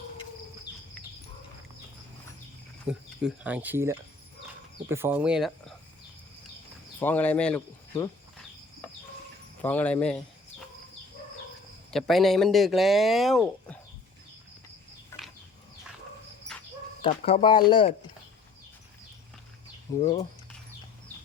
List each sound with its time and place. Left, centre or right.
2.8 s speech: centre
7.0 s speech: centre
9.6 s speech: centre
11.9 s speech: centre
17.0 s speech: centre
19.9 s speech: centre